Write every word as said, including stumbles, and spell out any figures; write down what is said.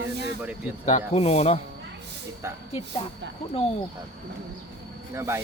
บ่ได้เปลี่ยน จิตตะคุโนเนาะ จิตตะ จิตตะคุโน ครับ หน้าใบ